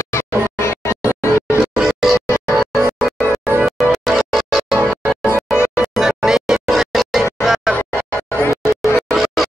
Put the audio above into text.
(no speech)